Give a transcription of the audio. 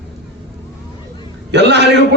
ಎಲ್ಲ ಹಳ್ಳಿಗೂ.